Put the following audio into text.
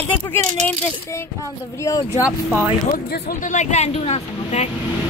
I think we're gonna name this thing on the video Drop Fall. Just hold it like that and do nothing, okay?